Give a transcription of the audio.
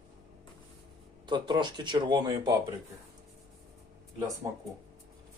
Та трошки червоної паприки для смаку.